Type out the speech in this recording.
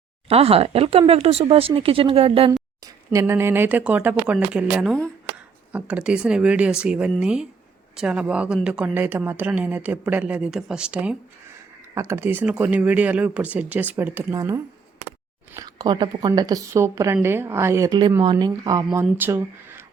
ఆహా, welcome back to Subhashini kitchen garden. నిన్న నేనైతే కోటప్ప కొండకి వెళ్ళాను. అక్కడ తీసిన వీడియోస్ ఇవన్నీ. చాలా బాగుంది కొండ అయితే మాత్రం. నేనైతే ఎప్పుడు వెళ్ళలేదు, ఇదే ఫస్ట్ టైం. అక్కడ తీసిన కొన్ని వీడియోలు ఇప్పుడు సెట్ చేసి పెడుతున్నాను. కోటప్ప కొండ అయితే సూపర్ అండి. ఆ ఎర్లీ మార్నింగ్ ఆ మంచు.